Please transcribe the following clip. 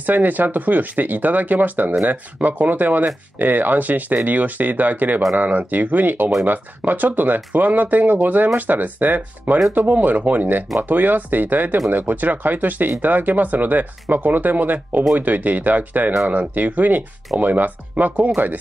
際にね、ちゃんと付与していただけましたんでね、この点はね、安心して利用していただければな、なんていうふうに思います。ちょっとね、不安な点がございましたらですね、マリオットボンボイの方にね、問い合わせていただいてもね、こちら回答していただけますので、この点もね、覚えておいていただきたいな、なんていうふうに思います。今回です。